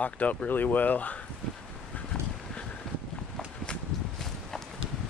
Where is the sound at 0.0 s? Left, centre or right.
Left.